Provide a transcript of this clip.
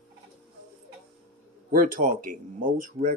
We're talking most